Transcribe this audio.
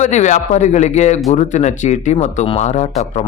ಬದಿ ವ್ಯಾಪಾರಿಗಳಿಗೆ ಗುರುತಿನ ಚೀಟಿ ಮತ್ತು ಮಾರಾಟ.